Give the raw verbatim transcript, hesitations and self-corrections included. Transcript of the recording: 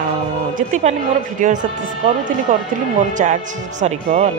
ଆଉ ଯେତିକି ପାରିଲି ମୋର ଭିଡ଼ିଓ କରୁଥିଲି କରୁଥିଲି, ମୋର ଚାର୍ଜ ସରିଗଲା।